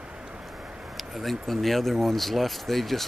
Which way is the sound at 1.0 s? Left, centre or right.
Centre.